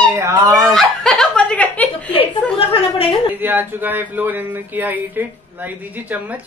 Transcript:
यार बच गई। तो प्लेट तो पूरा खाना पड़ेगा ना। ये आ चुका है फ्लोर, इन्होंने किया ईट it. लाई दीजिए चम्मच।